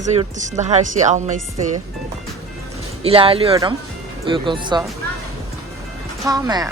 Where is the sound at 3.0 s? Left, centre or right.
Centre.